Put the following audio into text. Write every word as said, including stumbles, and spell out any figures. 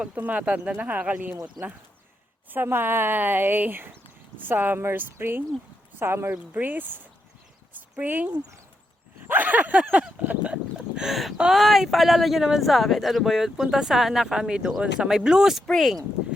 Pag tumatanda, nakakalimot na. Sa may Summer Spring, Summer Breeze, Spring. Ay, paalala niyo naman sa akin. Ano ba yun? Punta sana kami doon sa may Blue Spring.